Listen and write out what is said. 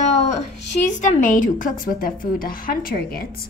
So she's the maid who cooks with the food the hunter gets.